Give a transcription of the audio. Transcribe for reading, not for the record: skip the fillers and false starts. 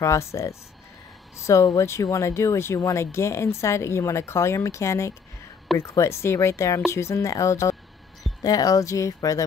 Process. So what you want to do is you want to get inside, you want to call your mechanic, request, see right there, I'm choosing the LG for the